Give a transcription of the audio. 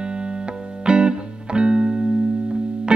(no speech)